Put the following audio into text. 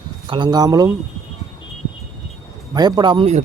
கலங்காமலும் பயப்படாமலும்.